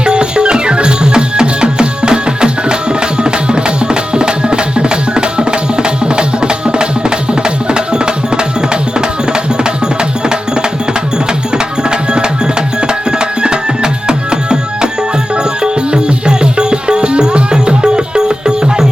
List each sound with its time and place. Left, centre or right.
0.0 s music: right